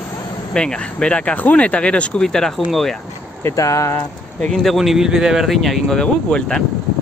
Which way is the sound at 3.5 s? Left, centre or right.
Left.